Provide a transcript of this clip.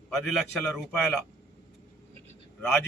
10 లక్షల రూపాయల.